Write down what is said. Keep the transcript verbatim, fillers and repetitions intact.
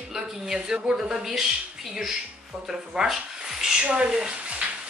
Looking yazıyor. Burada da bir figür fotoğrafı var. Şöyle.